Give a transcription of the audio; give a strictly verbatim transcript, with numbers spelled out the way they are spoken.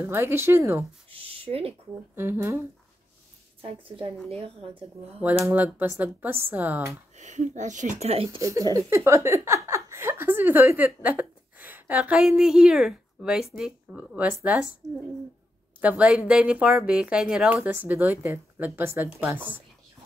Maike schön, no? Schöne Kuh. Mhm. Zeigst du deine Lehrerin und sagst, wow. Walang lagpas-lagpas ah. Was bedeutet das? Was bedeutet das? Ah, keine hier. Weiß nicht, was das? Da deine Farbe, keine raus, das bedeutet. Lagpas-lagpas.